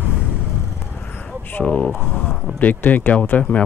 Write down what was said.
सो अब देखते हैं क्या होता है। मैं।